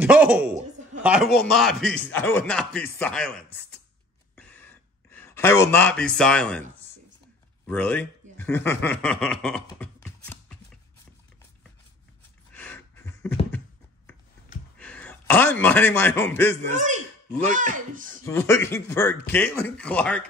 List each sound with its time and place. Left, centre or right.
0.0 s speech: centre
4.4 s a sound: centre
7.6 s speech: centre
12.5 s a sound: centre
14.8 s a man's voice: centre
16.7 s speech: right
18.2 s speech: centre